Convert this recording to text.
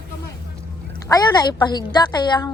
Ayaw na ipahigda kaya.